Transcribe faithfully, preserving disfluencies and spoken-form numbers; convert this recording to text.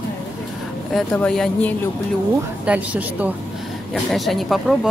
Этого я не люблю. Дальше что? Я, конечно, не попробовала.